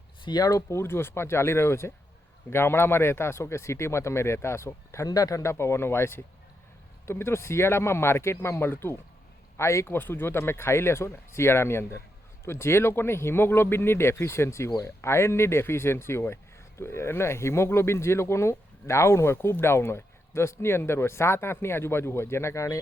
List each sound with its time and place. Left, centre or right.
0.3 s speech: left
0.7 s speech: left
5.0 s speech: left
5.4 s speech: left